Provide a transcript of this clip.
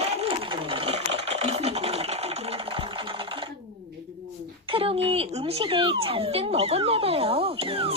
크롱이 음식을 잔뜩 먹었나 봐요.